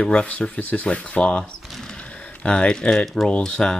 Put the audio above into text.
Rough surfaces like cloth, it rolls